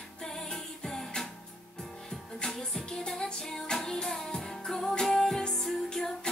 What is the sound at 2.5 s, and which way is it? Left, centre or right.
Music, centre.